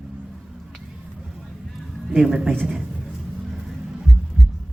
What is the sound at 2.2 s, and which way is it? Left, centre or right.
Speech, centre.